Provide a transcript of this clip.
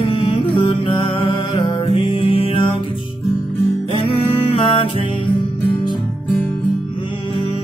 Good night, Irene. I'll get you in my dreams.